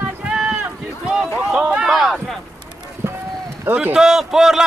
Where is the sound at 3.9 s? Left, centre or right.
Centre.